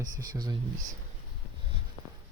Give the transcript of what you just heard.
Все заебись.